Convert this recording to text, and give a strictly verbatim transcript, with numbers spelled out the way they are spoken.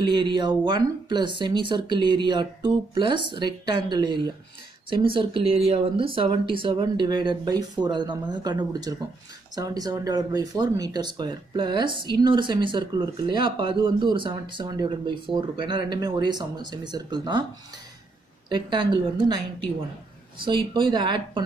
Area one plus semi circle area two plus rectangle area. Semi circle area வந்து seventy seven divided by four, அது நம்ம வந்து கண்டுபிடிச்சிருக்கோம். Seventy seven divide by four meter square plus இன்னொரு semi circle இருக்கு இல்லையா, அப்போ அது வந்து ஒரு seventy seven divided by four இருக்கும். ஏன்னா ரெண்டுமே ஒரே some semi circle தான். ரெக்டாங்கிள் வந்து ninety one. So இப்போ இதை ஆட் பண்ண.